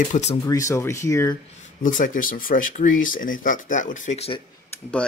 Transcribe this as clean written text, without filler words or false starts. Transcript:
They put some grease over here. Looks like there's some fresh grease, and they thought that that would fix it, but